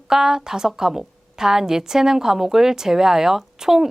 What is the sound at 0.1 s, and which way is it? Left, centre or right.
A woman's voice, centre.